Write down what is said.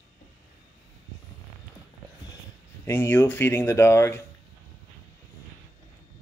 And you feeding the dog.